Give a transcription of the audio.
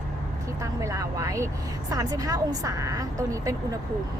ที่ตั้งเวลาไว้ 35 องศา ตัวนี้เป็นอุณหภูมิ